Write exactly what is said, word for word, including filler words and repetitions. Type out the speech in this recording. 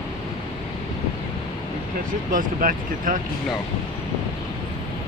You catch this bus, go back to Kentucky. No.